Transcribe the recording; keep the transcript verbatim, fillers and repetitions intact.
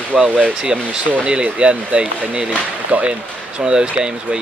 As well, where it's, I mean, you saw nearly at the end they, they nearly got in. It's one of those games where